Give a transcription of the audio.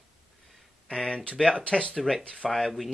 And to be able to test the rectifier, we